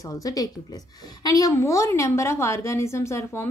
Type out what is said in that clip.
Also taking place. And here more number of organisms are forming.